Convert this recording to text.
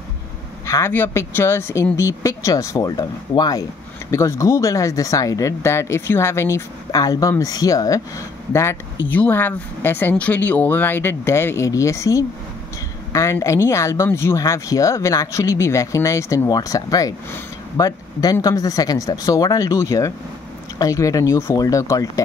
Have your pictures in the pictures folder. Why? Because Google has decided that if you have any albums here, that you have essentially overridden their ADSE, and any albums you have here will actually be recognized in WhatsApp, right? But then comes the second step. So what I'll do here, I'll create a new folder called